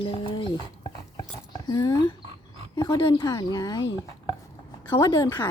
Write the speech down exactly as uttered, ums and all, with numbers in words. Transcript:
เลย ฮะ ให้เขาเดินผ่านไง เขาว่าเดินผ่าน